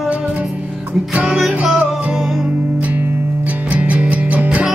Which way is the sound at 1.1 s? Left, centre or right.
Right.